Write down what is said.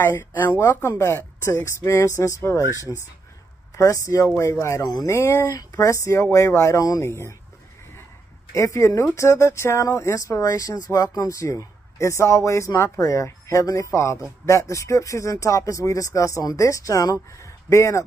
Hi, and welcome back to Experience Inspirations. Press your way right on in. Press your way right on in. If you're new to the channel, Inspirations welcomes you. It's always my prayer, Heavenly Father, that the scriptures and topics we discuss on this channel being a